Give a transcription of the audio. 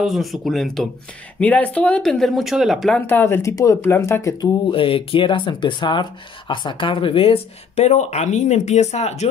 De un suculento. Mira, esto va a depender mucho de la planta, del tipo de planta que tú quieras empezar a sacar bebés, pero a mí me empieza, yo